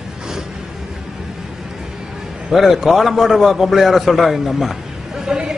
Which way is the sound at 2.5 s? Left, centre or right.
Centre.